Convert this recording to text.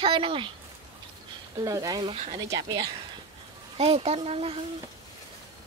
ឈើហ្នឹងហើយ លើកឯងមកហើយទៅចាប់វា ហេតដល់ណា។